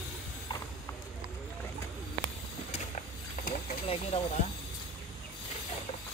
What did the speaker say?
Ủa, còn cái len kia đâu rồi ta?